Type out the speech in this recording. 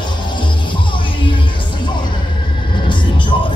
Báilele, señores.